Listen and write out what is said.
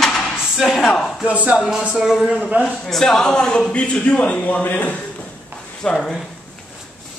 Sal! Yo, Sal, you want to start over here on the bench? Sal, I don't want to go to the beach with you anymore, man. Sorry, man.